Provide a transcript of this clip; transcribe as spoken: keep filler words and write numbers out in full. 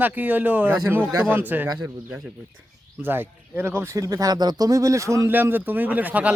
নাকি হইলো মুক্ত মঞ্চে? গাছের ভূত, গাছের ভূত। যাই, এরকম শিল্পী থাকার দরকার। তুমি বলে শুনলাম যে তুমি বলে সকাল।